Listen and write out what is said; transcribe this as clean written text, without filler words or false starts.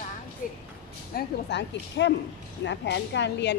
ษาอังกฤษนั่นคือภาษาอังกฤษเข้มนะแผนการเรียน